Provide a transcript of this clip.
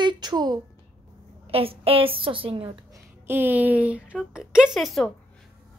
Hecho. Es eso, señor. Y creo que, ¿qué es eso?